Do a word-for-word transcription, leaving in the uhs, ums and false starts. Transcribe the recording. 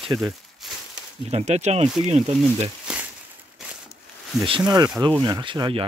채들 일단 떼장을 뜨기는 떴는데 이제 신화를 받아보면 확실하게.